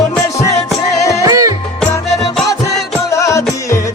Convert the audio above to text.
এসেছে, প্রাণের মাঝে দোলা দিয়ে।